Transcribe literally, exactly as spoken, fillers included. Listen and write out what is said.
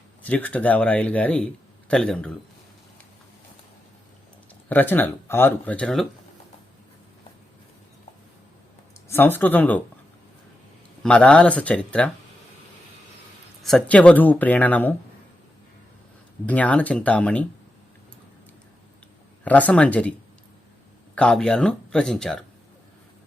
శ్రీకృష్ణదేవరాయలు గారి తల్లిదండ్రులు. రచనలు ఆరు రచనలు. సంస్కృతంలో మదాలస చరిత్ర, సత్యవధూ ప్రీణనము, జ్ఞాన చింతామణి, రసమంజరి కావ్యాలను రచించారు.